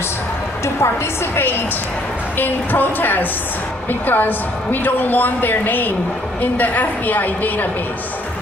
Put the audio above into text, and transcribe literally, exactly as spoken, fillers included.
To participate in protests because we don't want their name in the F B I database.